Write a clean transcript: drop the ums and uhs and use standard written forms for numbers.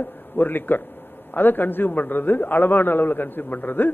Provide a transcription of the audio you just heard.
ஒரு லிக்கர். அதை கன்சியூம் பண்ணுறது, அளவான அளவில் கன்சியூம் பண்ணுறது.